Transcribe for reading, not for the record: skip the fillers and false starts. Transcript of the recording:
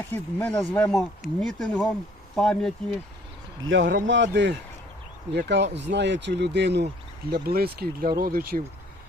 Захід ми назвемо мітингом пам'яті для громади, яка знає цю людину, для близьких, для родичів.